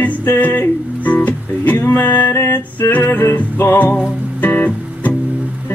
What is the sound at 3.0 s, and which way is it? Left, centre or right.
Music, left.